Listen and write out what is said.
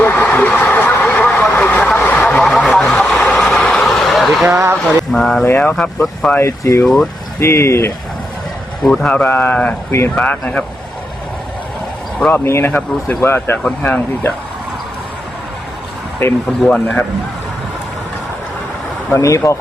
สวัสดีครับสวัสดีมาแล้วครับรถไฟจิ๋วที่ ภูธารากรีนพาร์คนะครับ รอบนี้นะครับรู้สึกว่าจะค่อนข้างที่จะ เต็มขบวนนะครับ ตอนนี้พอ